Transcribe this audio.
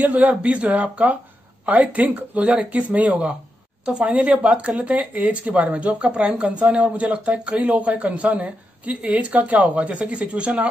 2020 जो है आपका I think 2021 में ही होगा। तो फाइनली अब बात कर लेते हैं एज के बारे में, जो आपका प्राइम कंसर्न है और मुझे लगता है कई लोगों का एक कंसर्न है कि एज का क्या होगा। जैसे कि सिचुएशन।